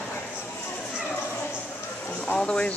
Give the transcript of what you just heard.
I'm all the way.